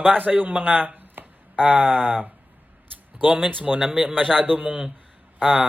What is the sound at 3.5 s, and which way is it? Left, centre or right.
Speech, right.